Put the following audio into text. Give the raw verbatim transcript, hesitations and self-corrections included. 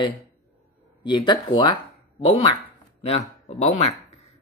Diện tích của bốn mặt nè, bốn mặt.